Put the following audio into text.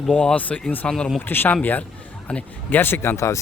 Doğası, insanları muhteşem bir yer. Hani gerçekten tavsiye.